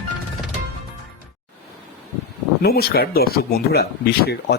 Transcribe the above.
নমস্কার দর্শক বন্ধুরা, বিশ্বের।